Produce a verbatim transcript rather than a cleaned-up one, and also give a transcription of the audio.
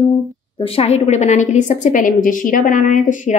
तो शाही टुकड़े बनाने के लिए सबसे पहले मुझे शीरा बनाना है। तो शीरा।